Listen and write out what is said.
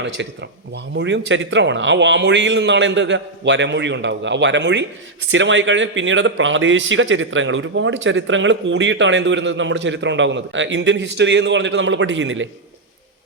ചരിത്രം. വാമൊഴിയും ചരിത്രമാണ്. ആ വാമൊഴിയിൽ നിന്നാണ് എന്തൊക്കെ വരമൊഴി ഉണ്ടാവുക. ആ വരമൊഴി സ്ഥിരമായി കഴിഞ്ഞാൽ പിന്നീട് അത് പ്രാദേശിക ചരിത്രങ്ങൾ, ഒരുപാട് ചരിത്രങ്ങൾ കൂടിയിട്ടാണ് എന്ത് വരുന്നത്, നമ്മുടെ ചരിത്രം ഉണ്ടാകുന്നത്. ഇന്ത്യൻ ഹിസ്റ്ററി എന്ന് പറഞ്ഞിട്ട് നമ്മൾ പഠിക്കുന്നില്ലേ?